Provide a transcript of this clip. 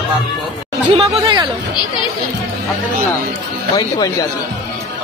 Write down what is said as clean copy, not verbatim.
ঝুমা কোথায় গেল? না, পয়েন্টে পয়েন্টে আছে।